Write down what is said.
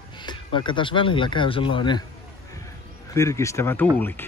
Vaikka tässä välillä käy sellainen virkistävä tuulikin.